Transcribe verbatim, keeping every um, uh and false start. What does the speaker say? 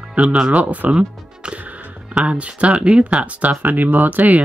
And a lot of them. And you don't need that stuff anymore, do you?